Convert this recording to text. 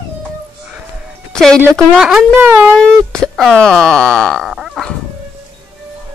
Say, look at my Android.